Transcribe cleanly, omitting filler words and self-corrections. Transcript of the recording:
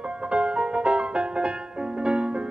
(no speech)